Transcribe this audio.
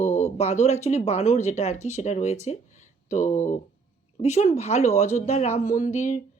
বাঁদর অ্যাকচুয়ালি বানর যেটা আর কি, সেটা রয়েছে। তো ভীষণ ভালো অযোধ্যার রাম মন্দির।